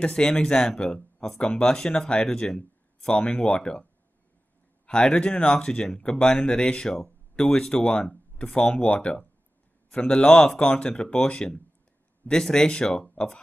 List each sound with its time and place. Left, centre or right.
0.0 s speech: centre
4.8 s speech: centre
8.8 s speech: left
9.8 s speech: centre